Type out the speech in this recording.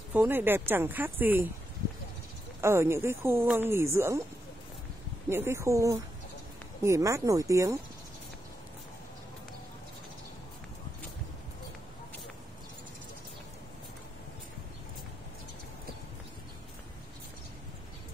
Phố này đẹp chẳng khác gì ở những cái khu nghỉ dưỡng, những cái khu nghỉ mát nổi tiếng.